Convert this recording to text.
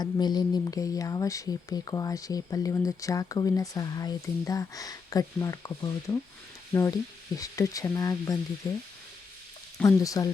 ಆದಮೇಲೆ ನಿಮಗೆ ಯಾವ ಶೇಪ್ ಬೇಕೋ ಆ ಶೇಪಲ್ಲಿ ಒಂದು ಚಾಕುವಿನ ಸಹಾಯದಿಂದ ಕಟ್ ಮಾಡ್ಕೋಬಹುದು. ನೋಡಿ, ಎಷ್ಟು ಚೆನ್ನಾಗಿ ಬಂದಿದೆ. ಒಂದು ಸ್ವಲ್ಪ.